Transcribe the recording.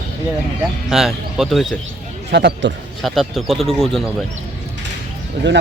এই যে দেখেন এটা। হ্যাঁ, কত হয়েছে? 77। 77। কতটুকু ওজন হবে? ওজন।